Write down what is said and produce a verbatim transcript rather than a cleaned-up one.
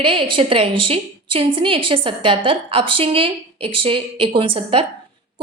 एकशे त्र्याऐंशी, चिंचणी एकशे सत्याहत्तर, अपशिंगे एकशे एकोणसत्तर.